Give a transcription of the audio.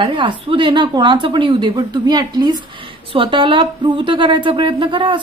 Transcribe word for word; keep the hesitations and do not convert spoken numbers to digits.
अरे असू दे ना, कोणाचं पण येऊ दे, पण तुम्ही ॲटलिस्ट स्वतःला प्रूव्ह तर करायचा प्रयत्न करा.